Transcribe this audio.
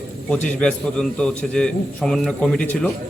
25 batch পর্যন্ত হচ্ছে যে সমন্বয় কমিটি ছিল।